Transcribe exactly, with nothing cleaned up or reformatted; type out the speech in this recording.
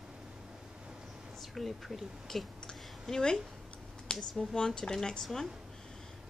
It's really pretty. Okay, anyway, let's move on to the next one.